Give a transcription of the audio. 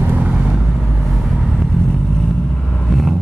(no speech)